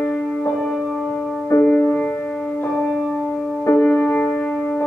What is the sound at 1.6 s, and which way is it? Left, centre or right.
Music, left.